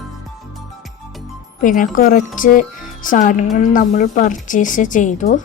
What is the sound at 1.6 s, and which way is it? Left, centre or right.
A woman's voice, left.